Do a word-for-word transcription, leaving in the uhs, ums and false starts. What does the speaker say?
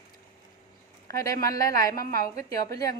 ใครได้มันหลายๆมาเหมาก๋วยเตี๋ยวไปเลี้ยง